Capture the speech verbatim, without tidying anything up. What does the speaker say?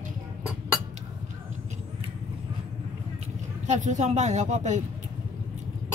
ถ้าซื้อข้างบ้านแล้วก็ไป